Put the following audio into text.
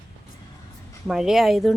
മഴയായതുകൊണ്ട്.